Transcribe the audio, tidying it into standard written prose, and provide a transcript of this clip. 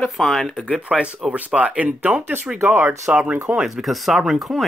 To find a good price over spot, and don't disregard sovereign coins, because sovereign coins